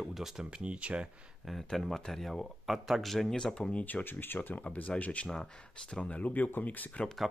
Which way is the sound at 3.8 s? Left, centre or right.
Left.